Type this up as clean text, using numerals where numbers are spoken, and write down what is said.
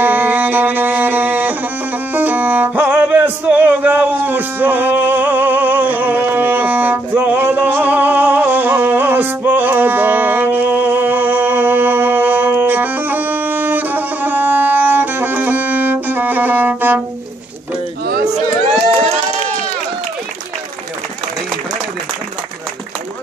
A bez toga u šta tada spada. Da im prevedem samo da.